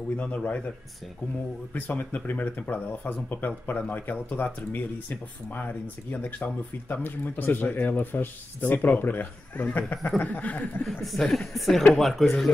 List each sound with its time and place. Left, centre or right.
0.2 s speech: centre
1.7 s speech: centre
10.9 s speech: centre